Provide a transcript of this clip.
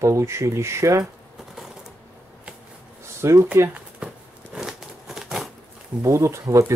Получи леща. Ссылки будут в описании.